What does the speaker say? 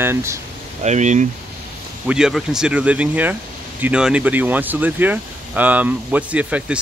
And I mean, would you ever consider living here? Do you know anybody who wants to live here? What's the effect this